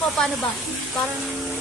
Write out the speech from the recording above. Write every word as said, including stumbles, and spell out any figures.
Paano ba? Parang.